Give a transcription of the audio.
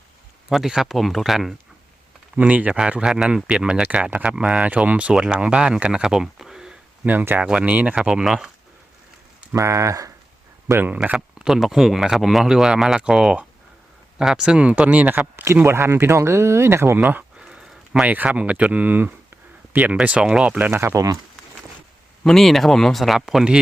สวัสดีครับผมทุกท่าน มื้อนี้จะพาทุกท่านนั้นเปลี่ยนบรรยากาศนะครับ มาชมสวนหลังบ้านกันนะครับผม เนื่องจากวันนี้นะครับผมเนาะ มา เบิ่งนะครับ ต้นบักหุ่งนะครับ ผมเนาะหรือว่ามะละกอ นะครับ ซึ่งต้นนี้นะครับ กินบ่ทันพี่น้องเอ้ยนะครับ ผมเนาะ ไม่ค่ำกันจน เปลี่ยนไปสองรอบแล้วนะครับ ผม มื้อนี้นะครับผมเนาะสำหรับคนที่